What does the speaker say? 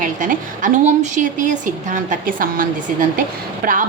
ಹೇಳ್ತಾನೆ, ಅನುವಂಶೀಯತೆಯ ಸಿದ್ಧಾಂತಕ್ಕೆ ಸಂಬಂಧಿಸಿದಂತೆ.